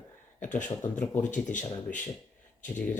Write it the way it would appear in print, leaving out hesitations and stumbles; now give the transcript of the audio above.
একটা স্বতন্ত্র পরিচিতি সারা বিশ্বে, সেটিকে।